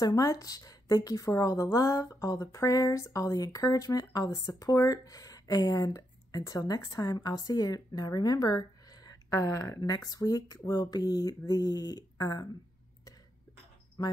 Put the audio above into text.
So much. Thank you for all the love, all the prayers, all the encouragement, all the support. And until next time, I'll see you. Now remember, next week will be the my